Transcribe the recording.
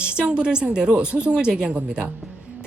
시정부를 상대로 소송을 제기한 겁니다.